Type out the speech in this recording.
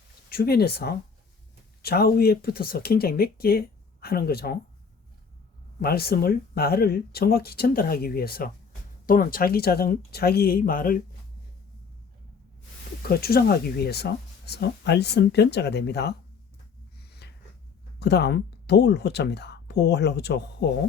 주변에서 좌우에 붙어서 굉장히 맵게 하는 거죠. 말을 정확히 전달하기 위해서 또는 자기의 말을 주장하기 위해서 그래서 말씀 변자가 됩니다. 그 다음 도울 호자입니다. 보호할 호자 호.